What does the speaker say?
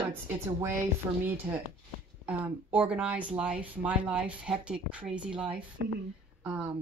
It's a way for me to organize life, my life, hectic, crazy life.